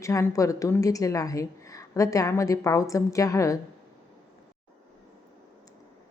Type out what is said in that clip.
छान परतून घेतलेला आहे. आता त्यामध्ये पाव चमचा हळद.